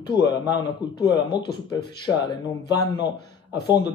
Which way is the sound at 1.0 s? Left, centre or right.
Centre.